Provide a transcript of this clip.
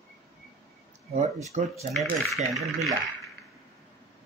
और इसको चने को इसके अंदर मिला।